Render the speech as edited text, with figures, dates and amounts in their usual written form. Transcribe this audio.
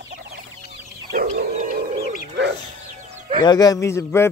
Y'all got me some bread.